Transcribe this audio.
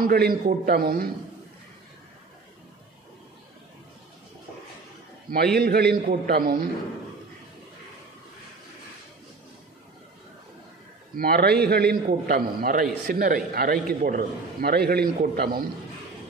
மான்களின் கூட்டமும் மயில்களின் கூட்டமும் மறைகளின் கூட்டமும், மறை சின்னரை அறைக்கு போடுறது, மறைகளின் கூட்டமும்.